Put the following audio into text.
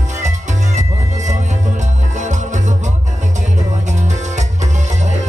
Cuando estoy a tu lado el calor me sofoca, me quiero bañar. Ay,